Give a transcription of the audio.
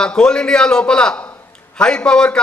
Coal India లోపల high power.